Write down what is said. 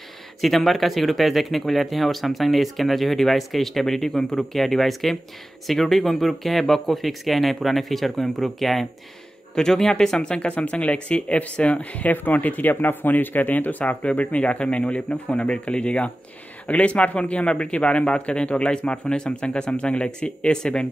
सितंबर का security patch देखने को मिल जाते हैं और सैमसंग ने इसके अंदर जो है डिवाइस के स्टेबिलिटी को इंप्रूव किया है, डिवाइस के सिक्योरिटी को इंप्रूव किया है, बग को फिक्स किया है, नए पुराने फीचर को इंप्रूव किया है। तो जो भी यहाँ पे सैमसंग का सैमसंग गैलेक्सी F23 अपना फ़ोन यूज करते हैं तो सॉफ्टवेयर अपडेट में जाकर मैनुअली अपना फ़ोन अपडेट कर लीजिएगा। अगले स्मार्टफोन की हम अपडेट के बारे में बात करते हैं तो अगला स्मार्टफोन है सैमसंग का सैमसंग गैलेक्सी A7।